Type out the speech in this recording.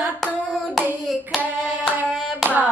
तू दिखे।